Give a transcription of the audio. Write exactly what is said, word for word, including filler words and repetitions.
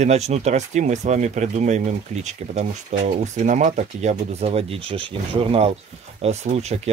Начнут расти, мы с вами придумаем им клички, потому что у свиноматок я буду заводить же им журнал случек.